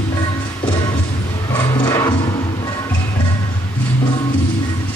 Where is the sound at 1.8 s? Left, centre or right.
Centre.